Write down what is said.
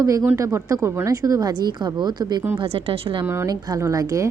বেগুনটা ভর্তা করবো না, শুধু ভাজিই খাবো। তো বেগুন ভাজাটা আসলে আমার অনেক ভালো লাগে।